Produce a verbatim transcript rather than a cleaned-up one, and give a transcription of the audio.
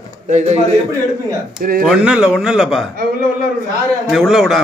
எப்படி எடுப்பீங்க? ஒன்றும் இல்லை, ஒன்றும் இல்லைப்பா. நீ உள்ள விடா.